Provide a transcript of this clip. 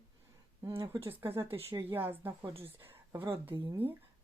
Хочу сказати, що я знаходжусь в родині.